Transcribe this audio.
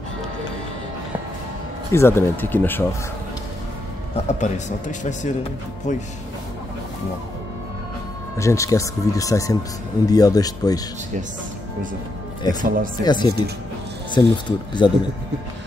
Exatamente, aqui na Shop. Ah, apareçam, então isto vai ser depois. Não. A gente esquece que o vídeo sai sempre um dia ou dois depois. Esquece. Pois é. É falar sempre. É assim a vida. Sempre no futuro, exatamente.